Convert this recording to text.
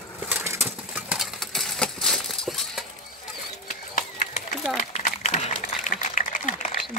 Hyvä.